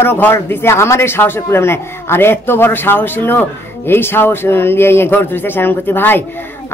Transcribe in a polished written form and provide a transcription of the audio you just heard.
বড় ঘর দিছে, আমার এই সাহসে কুলাম না। আর এত বড় সাহস হলো, এই সাহস নিয়ে ঘর তুলছে। সেরকম করতে ভাই।